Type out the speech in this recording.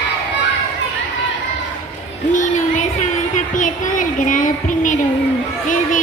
Mi nombre es Samantha Prieto del grado primero 1. Les